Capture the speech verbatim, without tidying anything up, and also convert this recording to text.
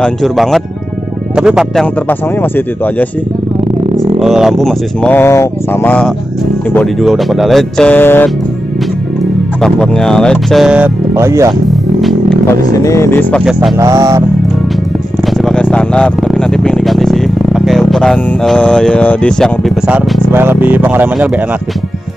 Hancur banget. Tapi part yang terpasangnya masih itu, itu aja sih. E, lampu masih smoke sama, ini body juga udah pada lecet, spakbornya lecet, apalagi ya. Kalau di sini disc pakai standar, masih pakai standar, tapi nanti pengen diganti sih pakai ukuran eh, disc yang lebih besar supaya lebih pengeremannya lebih enak gitu.